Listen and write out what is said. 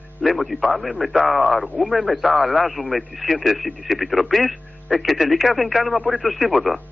Λέμε ότι πάμε, μετά αργούμε, μετά αλλάζουμε τη σύνθεση της Επιτροπής και τελικά δεν κάνουμε απολύτως τίποτα.